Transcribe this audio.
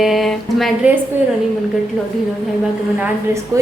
મેં ડ્રેસ પહેર્યો નહીં, મને કેટલો ઢીલો થાય. બાકી મને આ ડ્રેસ કોઈ.